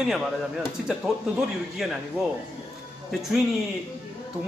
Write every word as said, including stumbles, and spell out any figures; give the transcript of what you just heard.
말하자면 진짜 도, 도돌이 유기견이 아니고 이제 주인이.